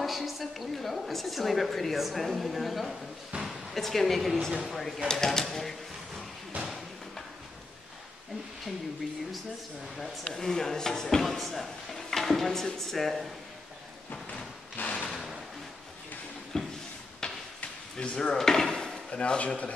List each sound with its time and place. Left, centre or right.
0.0 s a woman's voice: centre
5.0 s speech: centre
10.2 s speech: centre
15.0 s a sound: centre
16.5 s a sound: centre
17.9 s speech: left